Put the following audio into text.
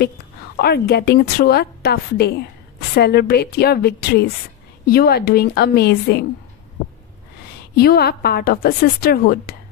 Or getting through a tough day. Celebrate your victories. You are doing amazing. You are part of a sisterhood.